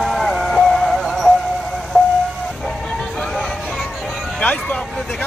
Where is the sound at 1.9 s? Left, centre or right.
Right.